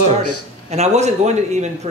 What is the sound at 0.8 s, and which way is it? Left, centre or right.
Speech, right.